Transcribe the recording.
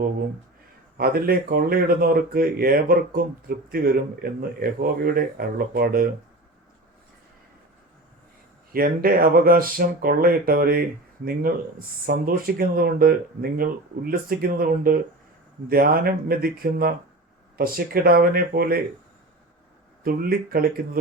പോകും. അതിലെ കൊള്ളയിടുന്നവർക്ക് ഏവർക്കും തൃപ്തിവരും എന്ന് യഹോവയുടെ അരുളപ്പാട്. എന്റെ അവകാശം കൊള്ളയിട്ടവരേ, നിങ്ങൾ സന്തോഷിക്കുന്നതുകൊണ്ട്, നിങ്ങൾ ഉല്ലസിക്കുന്നതുകൊണ്ട്, ധാന്യം മെതിക്കുന്ന പശുക്കിടാവിനെപ്പോലെ തുള്ളിക്കളിക്കുന്നത്.